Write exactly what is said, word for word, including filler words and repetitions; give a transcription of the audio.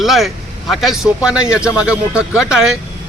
आहे हा काही सोपा नाही, याच्या मागे मोठा कट आहे.